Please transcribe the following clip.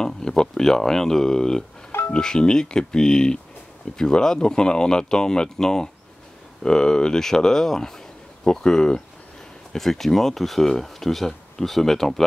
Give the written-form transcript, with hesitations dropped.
Il n'y a rien de chimique, et puis voilà, donc on attend maintenant les chaleurs pour que effectivement tout se mette en place.